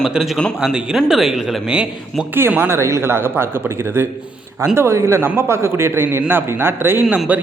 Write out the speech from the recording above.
நம்ம தெரிஞ்சுக்கணும். அந்த இரண்டு ரயில்களுமே முக்கியமான ரயில்களாக பார்க்கப்படுகிறது. அந்த வகையில் நம்ம பார்க்கக்கூடிய ட்ரெயின் என்ன அப்படின்னா ட்ரெயின் நம்பர்.